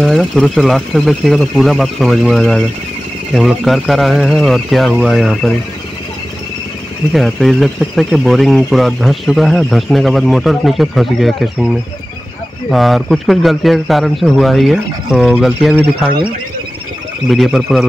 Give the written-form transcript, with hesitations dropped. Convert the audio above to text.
आएगा। शुरू से लास्ट तक देखिएगा तो पूरा बात समझ में आ जाएगा कि हम लोग कर कर आए हैं और क्या हुआ है यहाँ पर। ठीक है, तो ये देख सकते हैं कि बोरिंग पूरा धंस चुका है। धंसने के बाद मोटर नीचे फंस गया केसिंग में, और कुछ कुछ गलतियाँ के कारण से हुआ है ये, तो गलतियाँ भी दिखाएंगे वीडियो पर पूरा।